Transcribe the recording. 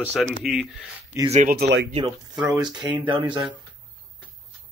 A sudden he's able to, like, throw his cane down. He's like,